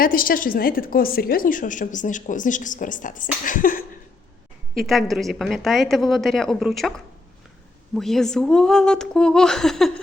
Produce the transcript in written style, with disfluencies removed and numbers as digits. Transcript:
Ще щось, знаєте, такого серйознішого, щоб знижки скористатися. І так, друзі, пам'ятаєте володаря обручок? Моє золотко!